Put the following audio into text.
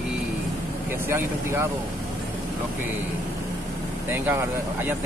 Y que sean investigados los que hayan.